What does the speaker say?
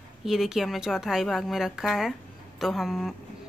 ये देखिए हमने चौथाई भाग में रखा है। तो हम।